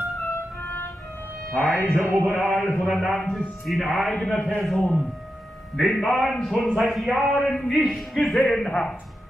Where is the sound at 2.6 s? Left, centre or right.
Left.